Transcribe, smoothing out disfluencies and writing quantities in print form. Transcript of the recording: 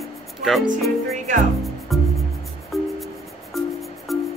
Go. 1, 2, 3, go.